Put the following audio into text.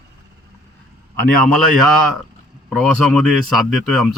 आणि आम्हाला ह्या प्रवासामध्ये साथ देतोय आमचा.